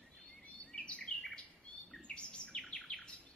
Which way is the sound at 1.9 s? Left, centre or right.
Left.